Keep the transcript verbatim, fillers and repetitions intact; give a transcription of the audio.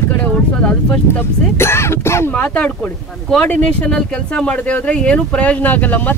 ಕಡೆ ಓಡಿಸೋದು ಅದು ಫಸ್ಟ್ ತಪ್ಪಿಸಿ ಕುತ್ಕೊಂಡು ಮಾತಾಡ್ಕೊಳ್ಳಿ. ಕೋಆರ್ಡಿನೇಷನ್ ಅಲ್ಲಿ ಕೆಲಸ ಮಾಡದೆ ಹೋದ್ರೆ ಏನು ಪ್ರಯೋಜನ ಆಗಲ್ಲ. ಮತ್ತೆ.